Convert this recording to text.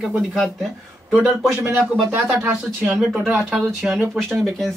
आपको दिखाते हैं। टोटल पोस्ट मैंने आपको बताया था 1896, टोटल 1896 पोस्ट की वैकेंसी।